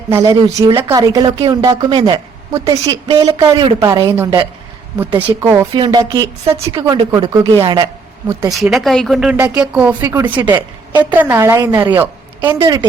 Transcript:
നല്ല രുചിയുള്ള കറികളൊക്കെ ഉണ്ടാക്കുമെന്ന് മുത്തശ്ശി വേലക്കാരിയോട് പറയുന്നുണ്ട്. മുത്തശ്ശി കോഫി ഉണ്ടാക്കി സച്ചിക്ക് കൊണ്ട് കൊടുക്കുകയാണ്. മുത്തശ്ശിയുടെ കൈകൊണ്ടുണ്ടാക്കിയ കോഫി കുടിച്ചിട്ട് എത്ര നാളായെന്നറിയോ? എന്തൊരു